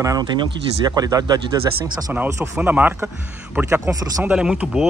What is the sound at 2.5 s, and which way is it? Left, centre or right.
Speech, right.